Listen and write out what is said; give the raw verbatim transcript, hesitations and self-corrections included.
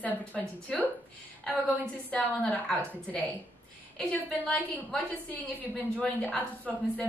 December twenty-two, and we're going to style another outfit today. If you've been liking what you're seeing, if you've been enjoying the outfit Vlogmas, then